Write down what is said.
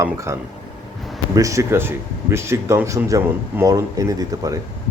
আম খান। বৃশ্চিক রাশি, বৃশ্চিক দংশন যেমন মরণ এনে দিতে পারে,